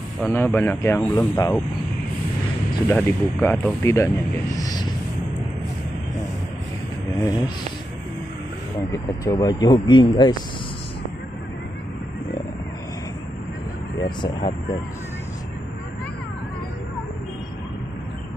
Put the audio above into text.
Karena banyak yang belum tahu sudah dibuka atau tidaknya guys. Nah, guys, sekarang kita coba jogging guys ya, biar sehat guys.